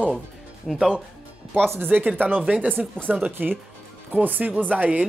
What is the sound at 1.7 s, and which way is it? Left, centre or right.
Speech, right.